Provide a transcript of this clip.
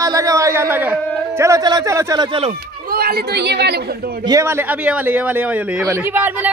अलग है भाई, अलग है। चलो चलो चलो चलो चलो, वो वाले तो ये वाले, ये वाले, अब ये वाले, ये वाले, ये वाले, ये वाले। एक ही बार में।